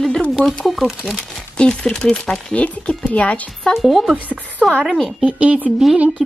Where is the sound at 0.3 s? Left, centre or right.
Centre.